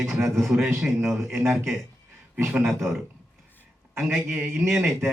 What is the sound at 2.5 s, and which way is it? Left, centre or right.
Speech, centre.